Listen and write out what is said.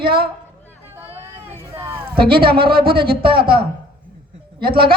या तर गीत्या मारला बुद्या जित्ताय आता घेतला का?